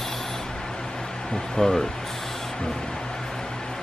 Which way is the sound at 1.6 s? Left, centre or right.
Centre.